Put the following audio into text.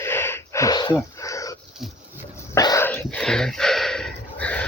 Все.